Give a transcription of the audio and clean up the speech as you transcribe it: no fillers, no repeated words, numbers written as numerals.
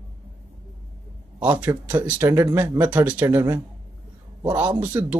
आप fifth standard में, मैं थर्ड स्टैंडर्ड में, और आप मुझसे 2